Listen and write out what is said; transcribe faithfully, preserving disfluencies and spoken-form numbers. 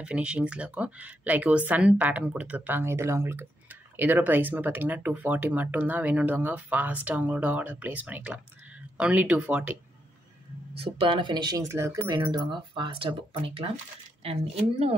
ஃபினிஷிங்ஸில் இருக்கும். லைக் ஒரு Sun pattern கொடுத்துருப்பாங்க இதில் உங்களுக்கு. இதோட ப்ரைஸுமே பார்த்தீங்கன்னா டூ ஃபார்ட்டி மட்டும்தான். வேணுன்றவங்க ஃபாஸ்ட்டாக அவங்களோட ஆர்டர் ப்ளேஸ் பண்ணிக்கலாம். Only two forty. சூப்பரான ஃபினிஷிங்ஸில் இருக்குது. வேணுன்றவங்க ஃபாஸ்ட்டாக புக் பண்ணிக்கலாம். அண்ட் இன்னும்.